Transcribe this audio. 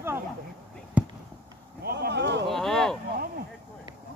Barrão.